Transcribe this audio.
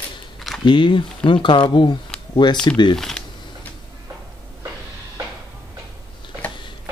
E um cabo USB.